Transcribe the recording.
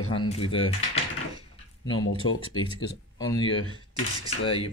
Hand with a normal Torx bit, because on your discs there you've